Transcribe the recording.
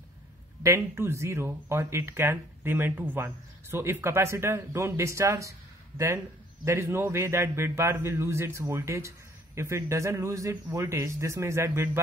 tend to 0 or it can remain to 1. So if capacitor don't discharge, then there is no way that bitbar will lose its voltage. If it doesn't lose its voltage, this means that bitbar